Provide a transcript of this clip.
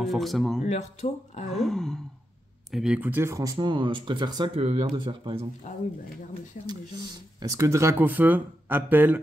Forcément. Leur taux à eux. Eh bien écoutez, franchement, je préfère ça que Vert de Fer par exemple. Ah oui, bah Vert de Fer déjà. Ouais. Est-ce que Dracaufeu appelle